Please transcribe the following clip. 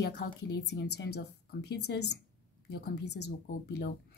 You are calculating in terms of computers, your computers will go below.